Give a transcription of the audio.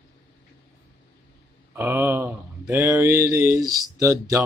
Oh, there it is, the